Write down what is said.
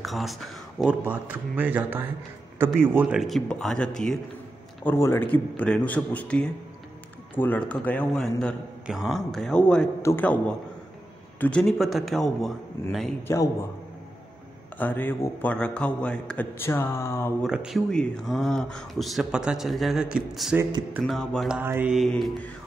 खास, और बाथरूम में जाता है। तभी वो लड़की आ जाती है और वो लड़की रेनू से पूछती है वो लड़का गया हुआ है अंदर? कि हाँ गया हुआ है, तो क्या हुआ, तुझे नहीं पता क्या हुआ? नहीं, क्या हुआ? अरे वो पर रखा हुआ है। अच्छा वो रखी हुई है, हाँ उससे पता चल जाएगा किससे कितना बड़ा है।